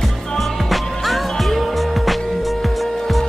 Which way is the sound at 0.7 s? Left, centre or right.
Centre.